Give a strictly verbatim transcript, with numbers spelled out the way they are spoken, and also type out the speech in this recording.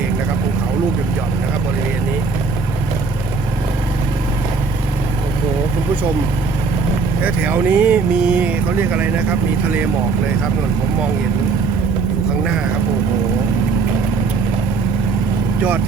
องนะครับภูเขาลูกหย่อมๆนะครับ บริเวณนี้ โอ้โหคุณผู้ชม แถวๆนี้มีเขาเรียกอะไรนะครับ มีทะเลหมอกเลยครับนนผมมองเห็น อยู่ข้างหน้าครับโอ้โห ยอด